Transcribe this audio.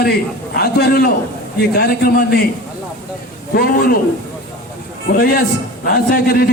ఆధ్వర్యంలో ఈ కార్యక్రమాన్ని కోవూరు వైఎస్ రాజశేఖర రెడ్డి.